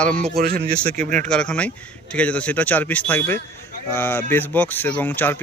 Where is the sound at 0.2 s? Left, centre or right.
Right.